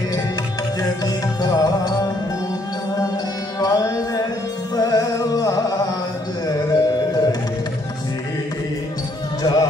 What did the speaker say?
यदि.